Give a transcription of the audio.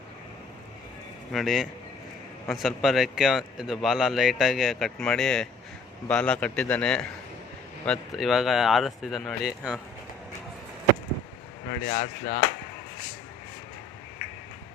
ನೋಡಿ, ಒಂದು ಸ್ವಲ್ಪ ರೆಕ್ಕೆ ಇದು ಬಾಲ ಲೈಟಾಗಿ ಕಟ್ ಮಾಡಿ ಬಾಲ ಕಟ್ಟಿದ್ದಾನೆ. ಮತ್ತು ಇವಾಗ ಆರಿಸ್ತಿದ್ದಾನೆ ನೋಡಿ. ಹಾಂ, ನೋಡಿ, ಆರಿಸ್ದ.